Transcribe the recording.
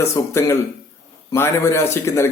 സൂക്തങ്ങൾ മാനവരാശിക്ക്.